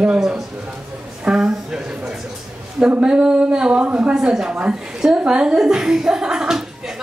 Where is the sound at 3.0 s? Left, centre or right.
Centre.